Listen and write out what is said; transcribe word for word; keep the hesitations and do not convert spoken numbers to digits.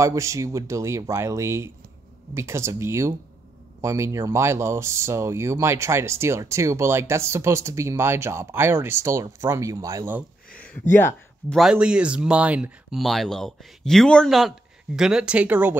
I wish you would delete Riley because of you. Well, I mean, you're Milo, so you might try to steal her too, but, like, that's supposed to be my job. I already stole her from you, Milo. Yeah, Riley is mine, Milo. You are not gonna take her away.